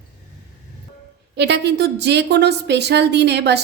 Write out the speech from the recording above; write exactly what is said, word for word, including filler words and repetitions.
এটা কিন্তু যে কোনো স্পেশাল দিনে বা।